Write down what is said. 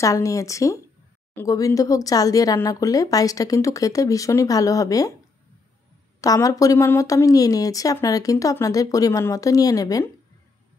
চাল নিয়েছি। গোবিন্দভোগ চাল দিয়ে রান্না করলে পায়েসটা কিন্তু খেতে ভীষণই ভালো হবে। তো আমার পরিমাণ মতো আমি নিয়ে নিয়েছি, আপনারা কিন্তু আপনাদের পরিমাণ মতো নিয়ে নেবেন।